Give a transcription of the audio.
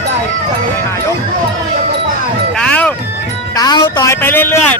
ได้ ดาว ดาวต่อยไปเรื่อยๆ